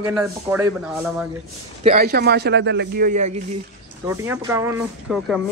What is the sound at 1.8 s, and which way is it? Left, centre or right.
A man's voice, right.